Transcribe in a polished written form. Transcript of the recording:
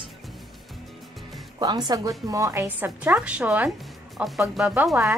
Kung ang sagot mo ay subtraction o pagbabawas,